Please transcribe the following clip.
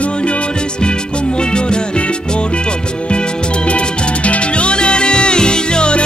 No llores como lloraré por tu amor. Lloraré y lloraré.